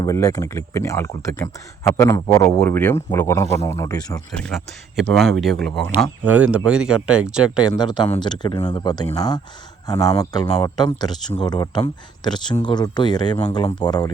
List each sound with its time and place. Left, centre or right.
0.0 s speech: centre
4.3 s speech: centre
7.8 s speech: centre
11.1 s speech: centre
11.4 s speech: centre